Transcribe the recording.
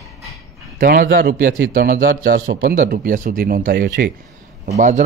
3000 રૂપિયાથી 3415 રૂપિયા સુધી નોંધાયો છે. બાજરા.